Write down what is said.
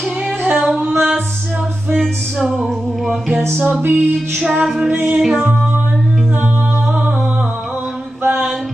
Can't help myself, and so I guess I'll be traveling on along. Find.